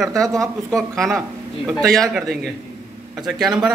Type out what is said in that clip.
करता है तो आप उसको खाना तैयार कर देंगे। अच्छा, क्या नंबर है?